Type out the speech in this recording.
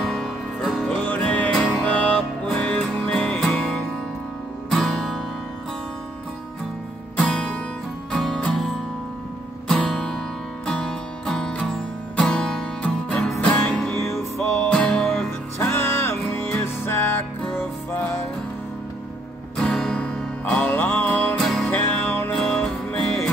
for putting up with me. And thank you for the time you sacrificed, all on account of me.